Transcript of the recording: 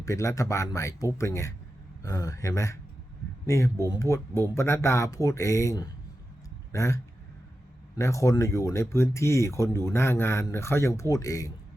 เป็นรัฐบาลใหม่ปุ๊บเป็นไง เห็นไหม นี่บุ๋มพูดบุ๋มปนัดดาพูดเอง นะ คนอยู่ในพื้นที่คนอยู่หน้างานเขายังพูดเอง